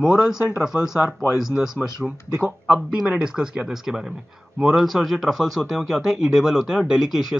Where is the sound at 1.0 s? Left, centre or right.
Left.